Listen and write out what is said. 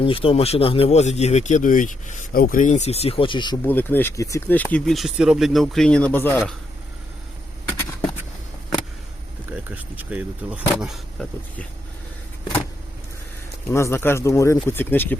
Ніхто в машинах не возить, їх викидують, а українці всі хочуть, щоб були книжки. Ці книжки в більшості роблять на Україні на базарах. Така яка штучка є до телефона. Та тут є. У нас на кожному ринку ці книжки.